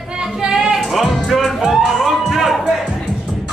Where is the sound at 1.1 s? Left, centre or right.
Centre.